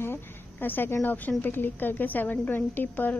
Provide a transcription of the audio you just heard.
है। Second option पे click करके 720 पर।